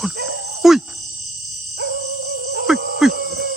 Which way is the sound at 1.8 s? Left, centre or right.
Right.